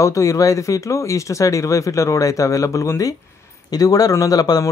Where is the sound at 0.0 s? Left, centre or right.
Left.